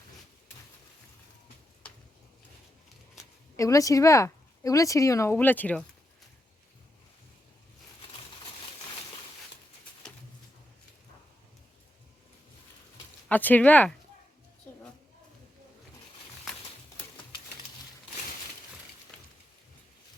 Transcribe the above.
এগুলো ছিঁড়বা? এগুলো ছিঁড়িও না, ওগুলো ছিঁড়ো। আর ছিঁড়বা? ছিড়বো।